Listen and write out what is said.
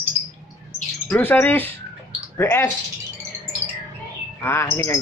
Blue Series BS. Nah, ini yang